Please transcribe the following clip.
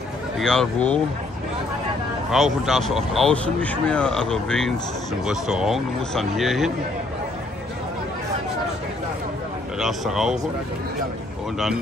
Egal wo. Rauchen darfst du auch draußen nicht mehr, also wenigstens im Restaurant. Du musst dann hier hin. Da darfst du rauchen. Und dann